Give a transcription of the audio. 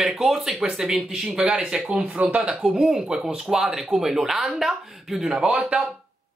Percorso. In queste 25 gare si è confrontata comunque con squadre come l'Olanda più di una volta.